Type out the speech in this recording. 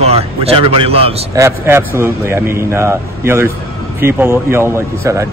Which everybody loves. Absolutely. I mean, you know, there's people, you know, like you said,